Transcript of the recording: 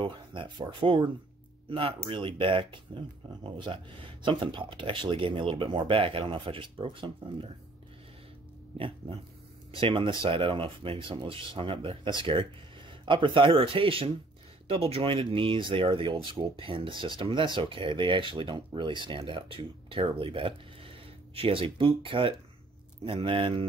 That far forward, not really back. What was that? Something popped. Actually gave me a little bit more back. I don't know if I just broke something or... Yeah, no. Same on this side. I don't know if maybe something was just hung up there. That's scary. Upper thigh rotation. Double jointed knees. They are the old school pinned system. That's okay. They actually don't really stand out too terribly bad. She has a boot cut, and then